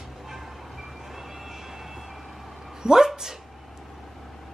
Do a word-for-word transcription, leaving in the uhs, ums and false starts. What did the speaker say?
What?